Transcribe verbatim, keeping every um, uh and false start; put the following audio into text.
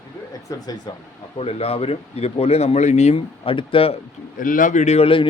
ഇത് എക്സൽ സൈസാണ്. അപ്പോൾ എല്ലാവരും ഇതുപോലെ നമ്മൾ ഇനിയും അടുത്ത എല്ലാ വീഡിയോകളിലും.